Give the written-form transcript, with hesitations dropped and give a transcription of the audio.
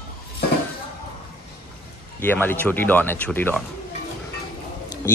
ये हमारी छोटी डॉन है, छोटी डॉन।